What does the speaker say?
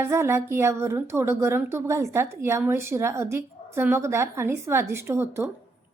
झाला की यावरून थोडं गरम तूप घालतात, यामुळे शिरा अधिक चमकदार आणि स्वादिष्ट होतो.